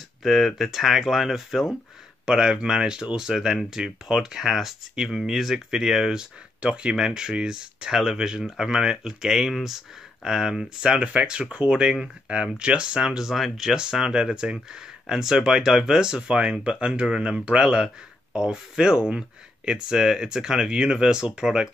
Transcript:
The tagline of film, but I've managed to also then do podcasts, even music videos, documentaries, television. I've managed games, sound effects recording, just sound design, just sound editing. And so by diversifying, but under an umbrella of film, it's a kind of universal product.